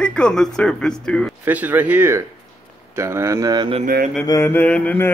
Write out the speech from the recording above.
On the surface, dude. Fish is right here.